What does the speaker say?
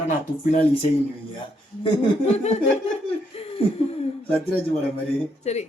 நான் துப்பினால் இசைன்னுவீங்க, சத்யராஜ் படம் மாதிரி. சரி.